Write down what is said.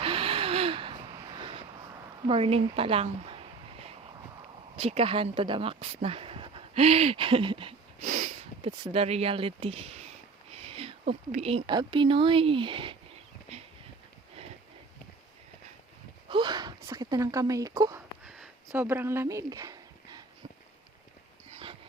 Morning pa lang. Chikahan to the max na. That's the reality of being a Pinoy. Huh, sakit na ng kamay ko. Sobrang lamig.